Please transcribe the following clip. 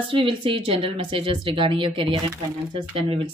First, we will see general messages regarding your career and finances. Then we will